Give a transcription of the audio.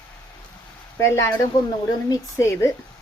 അപ്പോൾ എല്ലാം കൂടെ നമുക്ക് ഒന്നും കൂടി ഒന്ന് മിക്സ് ചെയ്ത്.